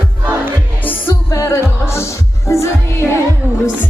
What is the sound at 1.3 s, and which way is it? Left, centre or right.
Music, left.